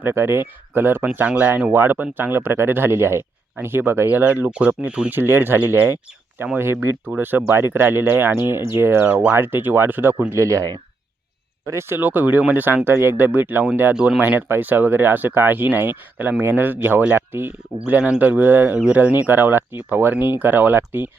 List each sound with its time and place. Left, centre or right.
0.0 s speech: right
1.2 s speech: centre; by 9.0 s right
9.0 s speech: centre
9.3 s speech: right
11.6 s speech: right
17.9 s speech: centre